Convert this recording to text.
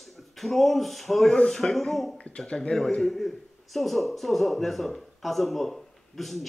들어온 서열 순으로 쫙쫙 내려오지. 써서 내서 가서 뭐 무슨.